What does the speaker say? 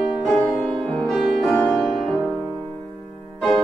(no speech)